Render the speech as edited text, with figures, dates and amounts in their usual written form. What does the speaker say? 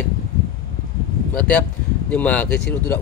Mất tiếp. Nhưng mà cái chế độ tự động.